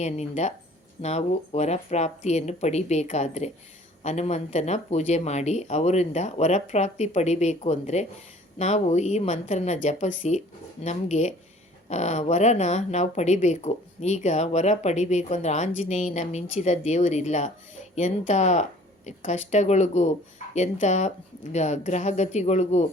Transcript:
ನಿಂದ ನಾವು ವರಪ್ರಾಪ್ತಿಯನ್ನು ಪಡಿಬೇಕಾದರೆ, ಹನುಮಂತನ ಪೂಜೆ ಮಾಡಿ ಅವರಿಂದ ವರಪ್ರಾಪ್ತಿ ಪಡಿಬೇಕು ಅಂದರೆ ನಾವು ಈ ಮಂತ್ರನ ಜಪಿಸಿ ನಮಗೆ ವರನ ನಾವು ಪಡಿಬೇಕು. ಈಗ ವರ ಪಡಿಬೇಕು ಅಂದರೆ ಆಂಜನೇಯನ ಮಿಂಚಿದ ದೇವರಿಲ್ಲ. ಎಂಥ ಕಷ್ಟಗಳಿಗೂ ಎಂಥ ಗ್ರಹಗತಿಗಳಿಗೂ.